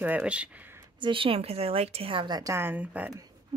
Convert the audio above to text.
it, which is a shame because I like to have that done, but.